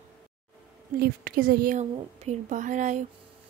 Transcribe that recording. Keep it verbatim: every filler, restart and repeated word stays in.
Lift के ज़रिए हम फिर बाहर आए।